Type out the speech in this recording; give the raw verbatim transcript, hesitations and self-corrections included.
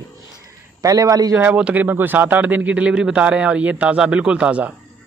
पहले वाली जो है वो तकरीबन कोई सात आठ दिन की डिलीवरी बता रहे हैं और ये ताज़ा, बिल्कुल ताज़ा।